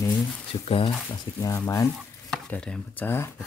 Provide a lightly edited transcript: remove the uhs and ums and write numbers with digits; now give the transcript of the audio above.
Ini juga plastiknya aman, tidak ada yang pecah.